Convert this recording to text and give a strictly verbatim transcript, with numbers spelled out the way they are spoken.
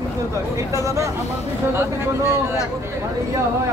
এটা যেন আমার বিষয়ে যদি কোনো মানে ইয়া হয়।